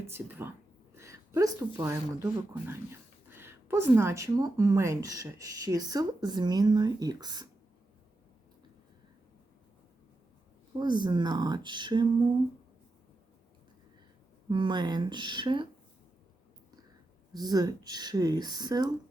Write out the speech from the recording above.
32. Приступаємо до виконання. Позначимо менше з чисел змінною х. Позначимо менше з чисел.